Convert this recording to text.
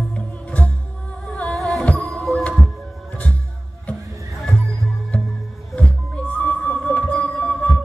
ทุกวัน ทำไมชีวิตของดวงใจ